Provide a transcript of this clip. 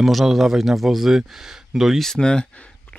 Można dodawać nawozy dolistne,